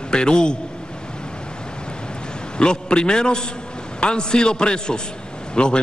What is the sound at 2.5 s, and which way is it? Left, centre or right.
A man's voice, left.